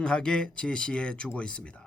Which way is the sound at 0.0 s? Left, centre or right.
Left.